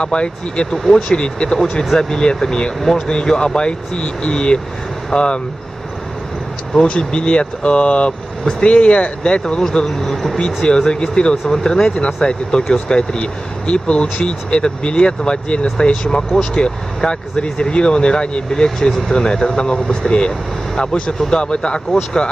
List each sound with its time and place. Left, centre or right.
0.0 s speech: left
0.8 s speech: centre
1.1 s speech: left
1.6 s speech: centre
6.7 s speech: left
9.8 s speech: centre
10.3 s speech: left